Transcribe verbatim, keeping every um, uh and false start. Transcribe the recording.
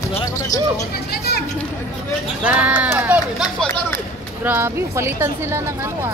Bang! Grabe, palitan sila ng ano ah.